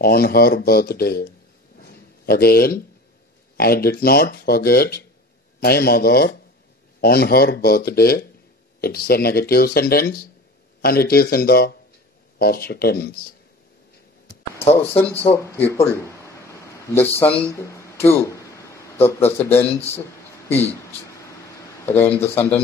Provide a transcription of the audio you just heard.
On her birthday. Again, I did not forget my mother on her birthday. It's a negative sentence and it is in the past tense. Thousands of people listened to the president's speech. Again, the sentence.